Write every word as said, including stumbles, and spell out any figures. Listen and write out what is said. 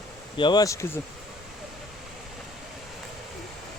Yavaş kızım.